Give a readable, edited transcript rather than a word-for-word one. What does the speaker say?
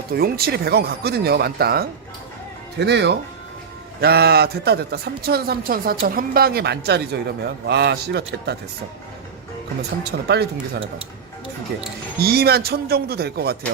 또 용칠이 100원 갔거든요. 만땅 되네요. 야, 됐다 됐다. 3000, 3000, 4000 한 방에 만짜리죠. 이러면 와, 씨발 됐다 됐어. 그러면 3000원 빨리 동계산해봐. 두 개 21,000 정도 될 것 같아요.